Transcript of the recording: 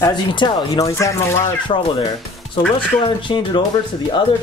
As you can tell, you know, he's having a lot of trouble there. So let's go ahead and change it over to the other